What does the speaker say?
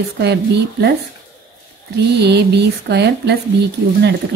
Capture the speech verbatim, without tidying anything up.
Square B plus three A B square plus B கியூப்னு எடுத்துக்கலாம்.